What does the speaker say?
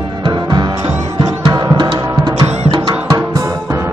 (no speech)